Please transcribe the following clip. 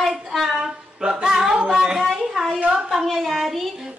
Tao, Practice niyo muna eh. bagay, hayop, pangyayari.